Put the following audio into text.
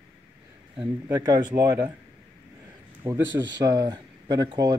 And that goes lighter. Well, this is better quality.